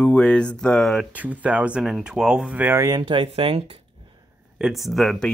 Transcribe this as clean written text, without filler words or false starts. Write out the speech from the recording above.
Is the 2012 variant, I think. It's the